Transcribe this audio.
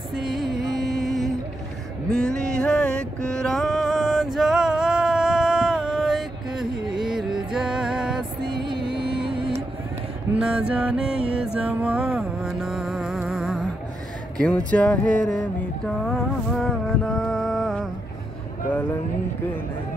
सी मिली है एक रांझा एक हीर जैसी, न जाने ये ज़माना क्यों चाहे रे मिटाना, कलंक नहीं।